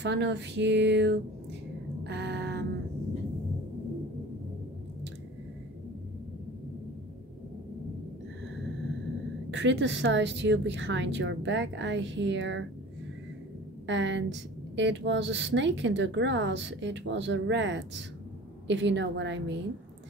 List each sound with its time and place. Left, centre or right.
0.0 s speech: right
2.0 s a sound: right
9.5 s speech: right
13.8 s speech: right